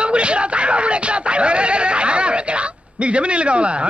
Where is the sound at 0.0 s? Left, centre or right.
Right.